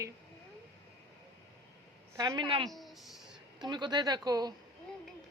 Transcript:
ঠাম্মির নাম? তুমি কোথায় থাকো?